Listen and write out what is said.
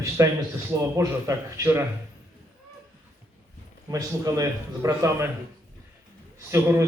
Читаємо це Слово Боже. Так, вчора ми слухали з братами з цього.